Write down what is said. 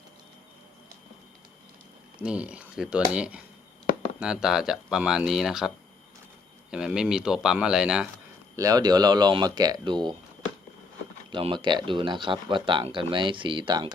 นี่คือตัวนี้ หน้าตาจะประมาณนี้นะครับ เห็นไหมไม่มีตัวปั๊มอะไรนะ แล้วเดี๋ยวเราลองมาแกะดู นะครับ ว่าต่างกันไหมสีต่าง